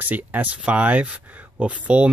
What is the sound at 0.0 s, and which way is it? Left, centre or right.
Speech, right.